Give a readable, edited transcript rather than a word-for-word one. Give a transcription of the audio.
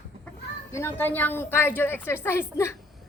Yun ang kanyang cardio exercise na.